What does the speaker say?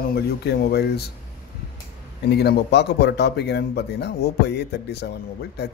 உங்கள் UK mobiles. இன்றைக்கி நம்ம பார்க்க போகிற டாபிக் என்னென்னு பார்த்தீங்கன்னா, Oppo A37 mobile touch.